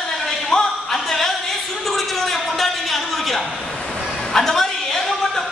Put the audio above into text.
கிடைக்குமோ அந்த வேதனையை சுருட்டு குடிக்கிறவனுடைய பொண்டாட்டிங்க அனுபவிக்கிறான். அந்த மாதிரி ஏகப்பட்ட.